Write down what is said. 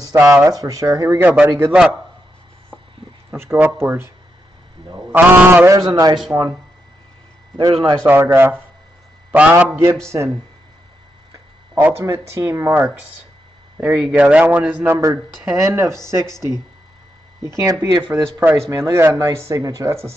Style, that's for sure. Here we go, buddy. Good luck. Let's go upwards. No. Oh, there's a nice one. There's a nice autograph. Bob Gibson. Ultimate Team Marks. There you go. That one is numbered 10 of 60. You can't beat it for this price, man. Look at that nice signature. That's a